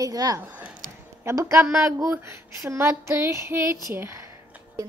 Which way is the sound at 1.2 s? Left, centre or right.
Right.